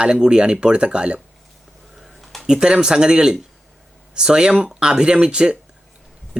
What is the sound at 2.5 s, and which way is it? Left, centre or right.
Speech, centre.